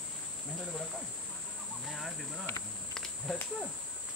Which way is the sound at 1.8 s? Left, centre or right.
Centre.